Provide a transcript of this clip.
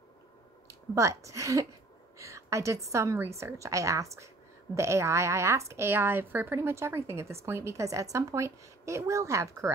But I did some research. I asked the AI, I ask AI for pretty much everything at this point, because at some point it will have correct.